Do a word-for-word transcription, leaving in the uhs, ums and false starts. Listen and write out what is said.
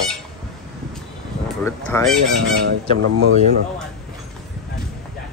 Clip Thái một trăm năm mươi nữa nè.